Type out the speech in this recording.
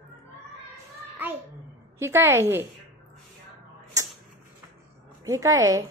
ही काय आहे? हे काय आहे?